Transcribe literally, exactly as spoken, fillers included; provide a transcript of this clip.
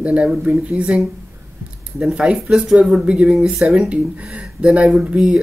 Then I would be increasing. Then five plus twelve would be giving me seventeen. Then I would be